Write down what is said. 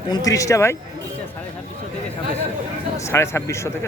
29টা ভাই 2650 থেকে। 2650 থেকে।